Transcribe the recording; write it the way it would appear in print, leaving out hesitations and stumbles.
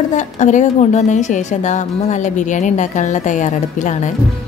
അവരെയൊക്കെ കൊണ്ടുവന്നതിന് ശേഷം എന്താ അമ്മ നല്ല ബിരിയാണി ഉണ്ടാക്കാനുള്ള തയ്യാറെടുപ്പിലാണ്.